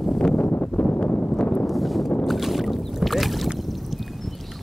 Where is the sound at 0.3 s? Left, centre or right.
Left.